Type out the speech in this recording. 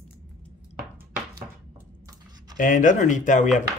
And underneath that, we have a